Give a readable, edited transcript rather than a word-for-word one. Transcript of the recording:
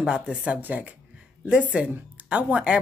About this subject. Listen, I want